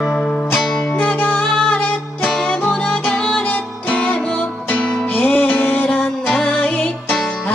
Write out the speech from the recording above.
流れても流れても減らない。